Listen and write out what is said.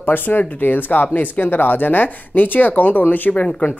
Personal details का, आपने इसके अंदर आ जाना है। नीचे account ownership and control.